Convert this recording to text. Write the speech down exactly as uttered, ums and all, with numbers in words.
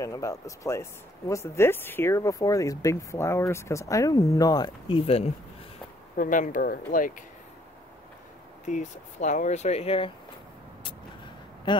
About this place. Was this here before, these big flowers? Because I do not even remember, like, these flowers right here. And